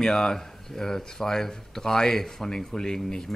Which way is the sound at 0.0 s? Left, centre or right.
Centre.